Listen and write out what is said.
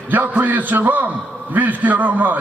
Дякуючи вам, Львівській громаді.